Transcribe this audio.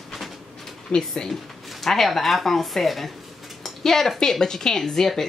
Let me see. I have the iPhone 7. Yeah, it'll fit, but you can't zip it.